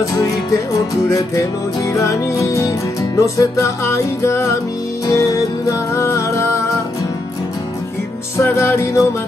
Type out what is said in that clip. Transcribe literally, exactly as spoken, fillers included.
づいておくれ。手のひらに乗せた愛が見えるなら、昼下がりの街。